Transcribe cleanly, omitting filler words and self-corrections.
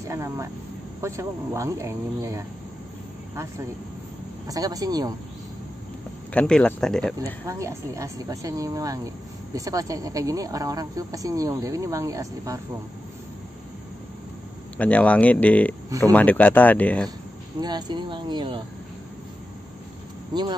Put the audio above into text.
Nama kok coba wangi ya nyiumnya ya. Asli. Pas enggak pasti nyium. Kan pilek tadi. Pilek wangi asli asli, pasti nyiumnya wangi. Biasa kalau kayak gini orang-orang tuh pasti nyium deh, ini wangi asli parfum. Banyak wangi di rumah duka tadi ya. Enggak, sini wangi loh. Nyium.